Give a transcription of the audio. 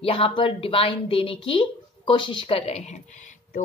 यहाँ पर डिवाइन देने की कोशिश कर रहे हैं। तो।